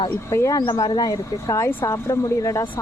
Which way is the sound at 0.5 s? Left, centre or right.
Left.